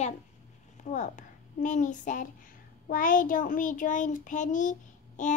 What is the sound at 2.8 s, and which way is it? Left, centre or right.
Child singing, left.